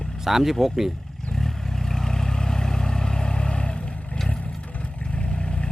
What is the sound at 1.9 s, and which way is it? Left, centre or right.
Vehicle, centre.